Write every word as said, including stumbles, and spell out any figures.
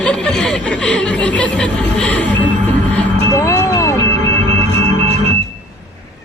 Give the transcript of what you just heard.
Bomb.